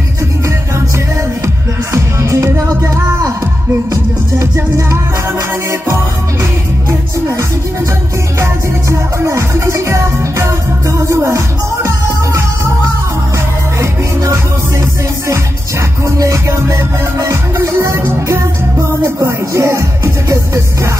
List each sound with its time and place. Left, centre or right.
1.4 s music: right
6.9 s music: right
9.2 s music: right
13.7 s music: right
16.2 s music: right